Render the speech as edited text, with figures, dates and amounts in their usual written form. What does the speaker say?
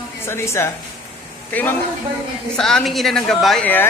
Saan isa? Kay Ma'am, sa aming ina ng gabay, ayan.